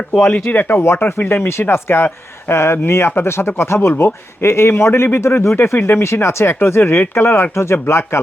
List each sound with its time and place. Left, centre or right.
0.4 s speech: left